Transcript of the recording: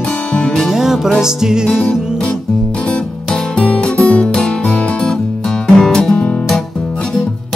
Меня прости.